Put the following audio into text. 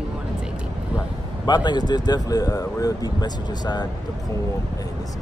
You want to take it. Right. But I think there's definitely a real deep message inside the poem, and it's